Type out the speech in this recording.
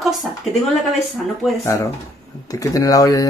Cosas que tengo en la cabeza, no puede ser. Claro. Tienes que tener la olla.